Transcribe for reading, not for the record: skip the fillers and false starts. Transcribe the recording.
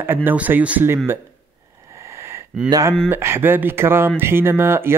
أنه سيسلم. نعم أحبابي الكرام، حينما.